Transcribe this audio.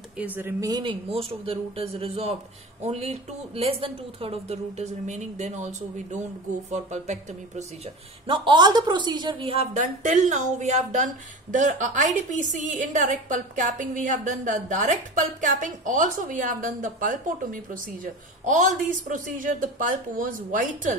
Is remaining, most of the root is resolved, only less than 2/3 of the root is remaining, then also we don't go for pulpectomy procedure. Now all the procedure we have done till now, we have done the IDPC, indirect pulp capping, we have done the direct pulp capping, also we have done the pulpotomy procedure. All these procedure, the pulp was vital.